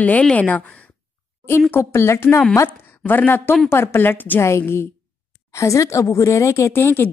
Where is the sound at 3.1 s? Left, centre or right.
Left.